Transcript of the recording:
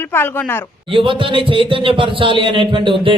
పాల్గొన్నారు. యువతని చైతన్యపరచాలి అనేటువంటి ఉద్దేశం.